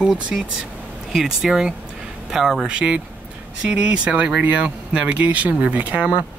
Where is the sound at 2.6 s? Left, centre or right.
Right.